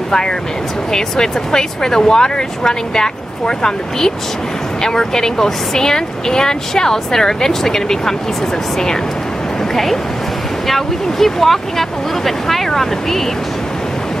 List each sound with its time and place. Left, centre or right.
0.9 s speech: centre
10.7 s speech: centre